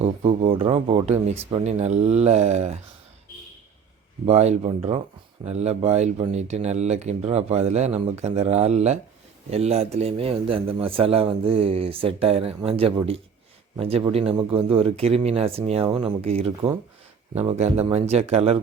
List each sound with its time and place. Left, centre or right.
0.0 s speech: right
4.3 s speech: right